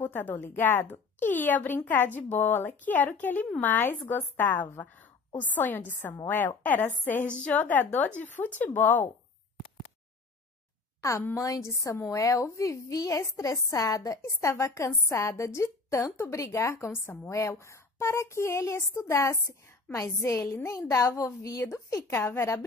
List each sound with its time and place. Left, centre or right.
0.0 s a woman's voice: left
11.0 s a woman's voice: left
14.5 s speech: left
15.0 s speech: left
17.3 s speech: left
21.2 s a child's voice: left